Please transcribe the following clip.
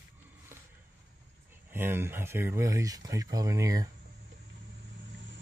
And I figured, well, he's probably near.